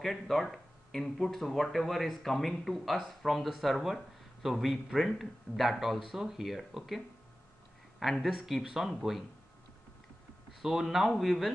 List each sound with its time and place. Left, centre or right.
0.0 s speech: centre
8.0 s speech: centre
10.6 s speech: centre